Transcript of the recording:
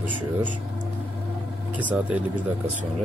Çalışıyor. 2 saat 51 dakika sonra.